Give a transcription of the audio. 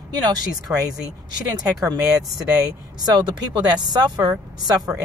You know, she's crazy. She didn't take her meds today. So the people that suffer, suffer.